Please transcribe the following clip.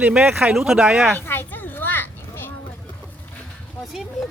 นี่แม่ไข่ลูกเท่าใดอ่ะ ไข่จะหือว่า ขอชิม